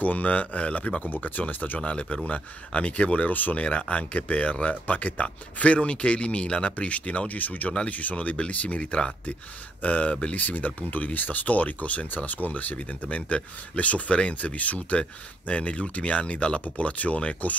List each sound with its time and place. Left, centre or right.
0.0 s speech: left
1.1 s speech: left
1.8 s speech: left
3.6 s speech: left
12.7 s speech: left